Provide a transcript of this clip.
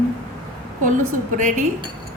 கொள்ளு soup ready.